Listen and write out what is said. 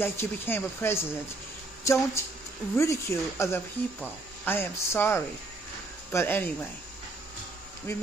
That you became a president. Don't ridicule other people. I am sorry. But anyway.